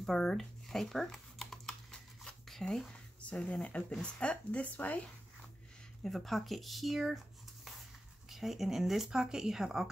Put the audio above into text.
Bird paper. Okay, so then it opens up this way. You have a pocket here. Okay, and in this pocket you have all